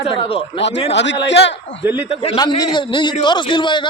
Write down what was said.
ಅದಕ್ಕೆ ನಾನು ನಿನಗೆ ತೋರಿಸ್ಲಿಲ್ವಾ ಈಗ?